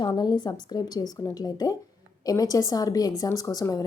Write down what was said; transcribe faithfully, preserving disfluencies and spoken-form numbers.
ఛానల్ని సబ్స్క్రైబ్ చేసుకున్నట్లయితే MHSRB exams కోసం ఎవరైతే.